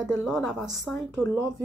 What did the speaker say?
The Lord have assigned to love you.